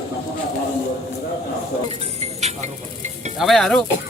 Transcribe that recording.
56.